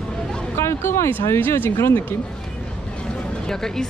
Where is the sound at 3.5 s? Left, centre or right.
Centre.